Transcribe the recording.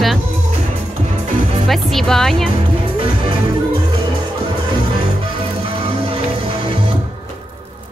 Спасибо, Аня.